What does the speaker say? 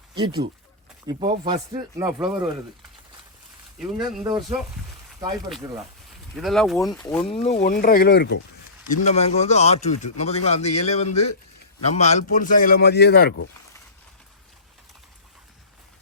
E2. இப்போ first நான் flower வருது. இவங்க இந்த வருஷம் காய் பறிச்சிடலாம். இதெல்லாம் 1 1.5 கிலோ இருக்கும். இந்த மேங்கோ வந்து R2 E2. நம்ம பார்த்தீங்களா, அந்த இலை வந்து நம்ம அல்போன்சா இலை மாதிரியே தான் இருக்கும்.